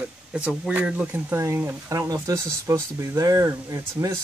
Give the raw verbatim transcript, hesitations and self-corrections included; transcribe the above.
It's a weird looking thing, and I don't know if this is supposed to be there or it's missing.